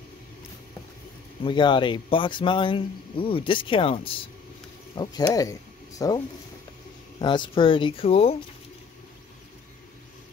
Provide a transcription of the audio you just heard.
We got a Box Mountain. Ooh, discounts. Okay, so that's pretty cool.